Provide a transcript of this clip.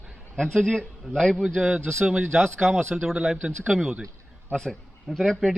यांचं जे लाईफ जसं म्हणजे जास्त काम असेल तेवढं लाईफ त्यांचं कमी होतं आहे, असं आहे. नंतर या पेटी.